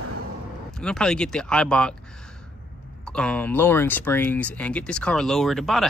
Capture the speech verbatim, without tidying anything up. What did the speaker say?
I'm gonna probably get the Eibach um, lowering springs and get this car lowered about a